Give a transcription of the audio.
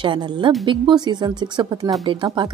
சேனலில் Bigg Boss season 6 பற்றின update தான் பார்க்க.